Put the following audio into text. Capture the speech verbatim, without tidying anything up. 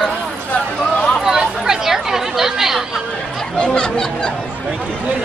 Oh, I'm surprised Erica hasn't done that.